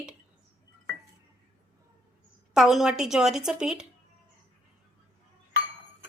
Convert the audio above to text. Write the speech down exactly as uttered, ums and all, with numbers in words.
पाऊण वाटी ज्वारीचं पीठ.